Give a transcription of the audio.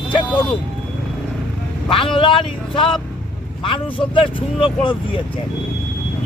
করুক, বাংলার ইনসাফ মানুষ ওদের শূন্য করে দিয়েছে।